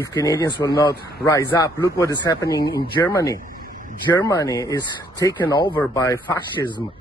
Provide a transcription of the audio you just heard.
If Canadians will not rise up, look what is happening in Germany. Germany is taken over by fascism.